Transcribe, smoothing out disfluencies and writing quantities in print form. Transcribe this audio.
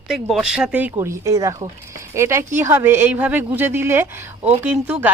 প্রত্যেক বর্ষাতেই করি। এই দেখো, এটা কি হবে, এইভাবে গুজে দিলে ও কিন্তু।